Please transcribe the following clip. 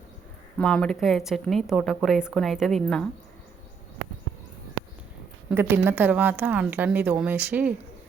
మామిడికాయ చట్నీ, తోటకూర వేసుకొని అయితే తిన్నా. ఇంకా తిన్న తర్వాత అంట్లన్నీ తోమేసి.